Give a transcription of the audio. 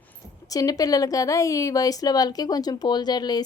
చిన్నపిల్లలు కదా, ఈ వయసులో వాళ్ళకి కొంచెం పూల జడలు.